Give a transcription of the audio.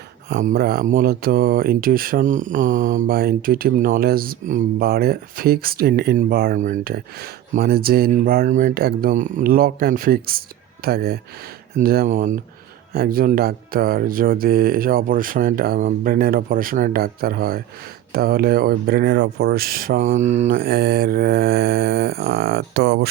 আমরা মূলত ইনটিউশন বা ইনটুইটিভ নলেজ বাড়ে ফিক্সড এনভায়রনমেন্টে, মানে যে এনভায়রনমেন্ট একদম lock and fixed থাকে। যেমন একজন ডাক্তার যদি ব্রেনের অপারেশনের ডাক্তার হয়, তাহলে ওই ব্রেনের অপারেশন এর তো অবশ্যই।